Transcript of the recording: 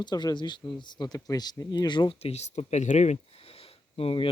Це вже, звісно, тепличний. І жовтий 105 гривень. Ну, я